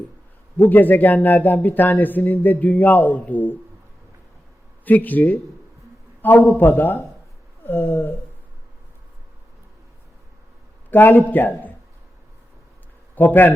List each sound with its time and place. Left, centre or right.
0.5 s a man's voice: left
4.9 s a man's voice: left
10.9 s a man's voice: left
13.1 s a man's voice: left